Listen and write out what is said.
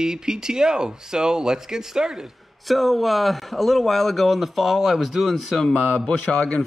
PTO. So let's get started. So a little while ago in the fall, I was doing some bush hogging.